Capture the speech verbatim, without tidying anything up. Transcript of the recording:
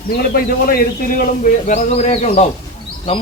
നിങ്ങളിപ്പോൾ ഇതുപോലെ എരുത്തിലുകളും വി- വിറക് പുരയൊക്കെ ഉണ്ടാവും.